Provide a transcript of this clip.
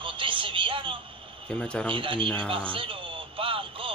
كما ترون أن.